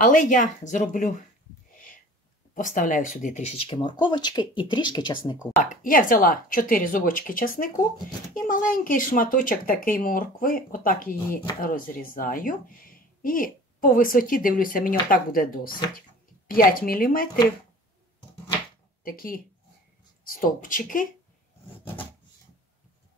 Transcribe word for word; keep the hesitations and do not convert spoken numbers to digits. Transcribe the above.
Але я зроблю, поставляю сюди трішечки морковочки і трішки часнику. Так, я взяла чотири зубочки часнику і маленький шматочок такий моркви. Отак її розрізаю. І по висоті дивлюся, мені отак буде досить. п'ять міліметрів. Такі стовпчики.